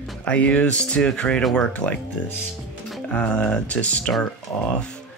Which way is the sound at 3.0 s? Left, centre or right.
Centre.